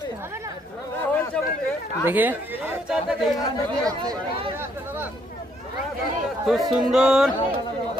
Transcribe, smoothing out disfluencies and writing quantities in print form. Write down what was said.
দেখে খুব সুন্দর।